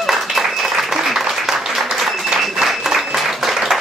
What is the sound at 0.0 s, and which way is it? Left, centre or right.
Applause, centre.